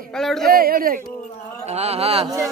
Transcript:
ହଁ, ହଁ।